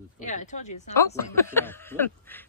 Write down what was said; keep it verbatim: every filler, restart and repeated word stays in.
Yeah, I told you it's not Oh. the same.